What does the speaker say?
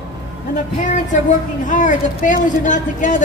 And the parents are working hard. The families are not together.